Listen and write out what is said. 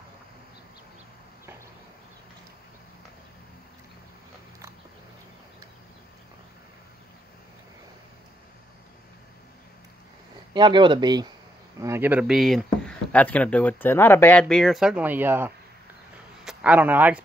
Yeah, I'll go with a B. Give it a B, and that's going to do it. Not a bad beer. Certainly, I don't know. I